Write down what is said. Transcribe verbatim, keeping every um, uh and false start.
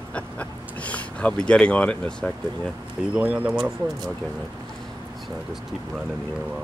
I'll be getting on it in a second, yeah. Are you going on the one oh four? Okay, right. So I'll just keep running here while.